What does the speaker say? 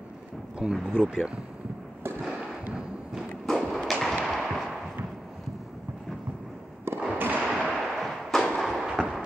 Punkt w grupie.